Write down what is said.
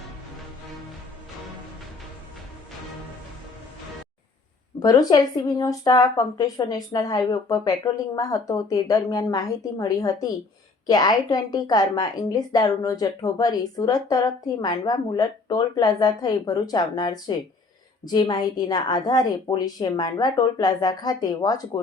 Bharuch એલસીબીનો staff Ankleshwar national highway ઉપર પેટ્રોલિંગમાં હતો. તે દરમિયાન માહિતી મળી હતી કે i20 કારમાં ઇંગ્લિશ દારૂનો જથ્થો ભરી સુરત તરફથી માંડવા મુલદ ટોલ પ્લાઝા થઈ ભરૂચ આવનાર છે. જે માહિતીના આધારે પોલીસે માંડવા ટોલ પ્લાઝા ખાતે વોચ.